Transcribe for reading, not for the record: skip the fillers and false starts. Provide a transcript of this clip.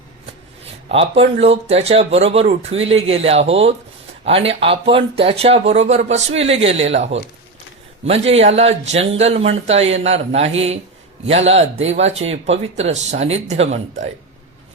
आपण लोक त्याच्या बरोबर उठविले गेले आहोत आणि आपण त्याच्याबरोबर बसविले गेलेलो आहोत. म्हणजे याला जंगल म्हणता येणार नाही, याला देवाचे पवित्र सानिध्य म्हणता येईल.